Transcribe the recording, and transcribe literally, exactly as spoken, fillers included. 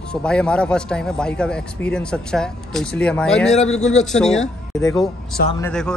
सो भाई हमारा first time है, भाई का एक्सपीरियंस अच्छा है तो इसलिए हम आए हैं। भाई मेरा बिल्कुल भी अच्छा नहीं है। ये देखो सामने देखो।